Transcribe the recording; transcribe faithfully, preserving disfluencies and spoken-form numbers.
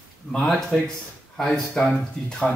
Matrix heißt dann die